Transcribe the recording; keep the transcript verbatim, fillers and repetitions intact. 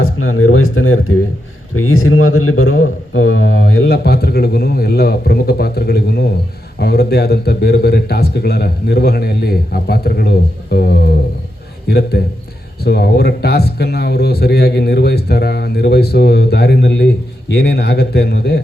ಟಾಸ್ಕ್ನ ನಿರ್ವಹಿಸ್ತಾನೆ ಇರ್ತೀವಿ. ಸೊ ಈ ಸಿನಿಮಾದಲ್ಲಿ ಬರೋ ಆ, ಎಲ್ಲ ಪಾತ್ರಗಳಿಗೂ, ಎಲ್ಲ ಪ್ರಮುಖ ಪಾತ್ರಗಳಿಗೂ ಅವರದ್ದೇ ಆದಂಥ ಬೇರೆ ಬೇರೆ ಟಾಸ್ಕ್ಗಳ ನಿರ್ವಹಣೆಯಲ್ಲಿ ಆ ಪಾತ್ರಗಳು ಆ, ಇರುತ್ತೆ. ಸೊ ಅವರ ಟಾಸ್ಕನ್ನು ಅವರು ಸರಿಯಾಗಿ ನಿರ್ವಹಿಸ್ತಾರಾ, ನಿರ್ವಹಿಸೋ ದಾರಿನಲ್ಲಿ ಏನೇನು ಆಗತ್ತೆ ಅನ್ನೋದೇ.